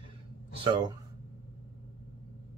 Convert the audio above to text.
So.